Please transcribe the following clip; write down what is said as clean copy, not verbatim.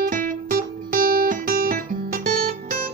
(no speech)